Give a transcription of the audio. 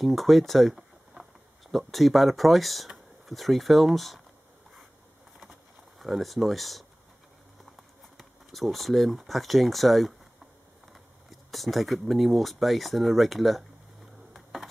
Quid, so it's not too bad a price for 3 films. And it's nice, sort of slim packaging, so it doesn't take up many more space than a regular